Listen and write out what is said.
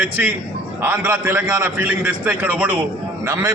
తెచ్చి ఆంధ్ర తెలంగాణ ఫీలింగ్ తెస్తే ఇక్కడ ఒకడు నమ్మే.